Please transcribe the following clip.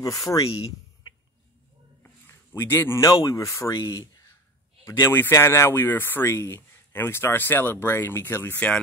Were free. We didn't know we were free, but then we found out we were free, and we started celebrating because we found